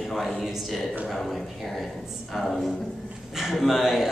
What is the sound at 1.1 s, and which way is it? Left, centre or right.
Speech, centre.